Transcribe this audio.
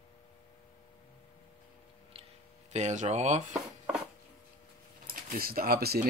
Fans are off. This is the opposite